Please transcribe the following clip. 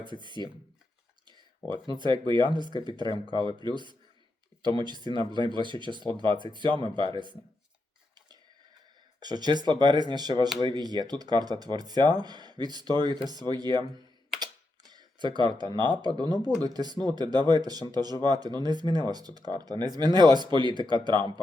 27. От, ну це якби і ангельська підтримка, але плюс, в тому числі на найближче число 27 березня. Якщо числа березня ще важливі є. Тут карта Творця, відстоюєте своє. Це карта нападу. Ну, будуть тиснути, давити, шантажувати. Ну, не змінилась тут карта, не змінилась політика Трампа.